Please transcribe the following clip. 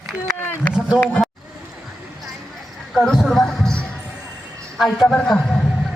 जसं तू करू सुरुवात. ऐका बरं का.